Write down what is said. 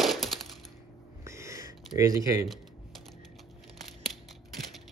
Raising Cane.